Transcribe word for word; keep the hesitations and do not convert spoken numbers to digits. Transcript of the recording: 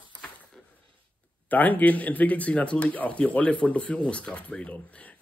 Dahingehend entwickelt sich natürlich auch die Rolle von der Führungskraft weiter.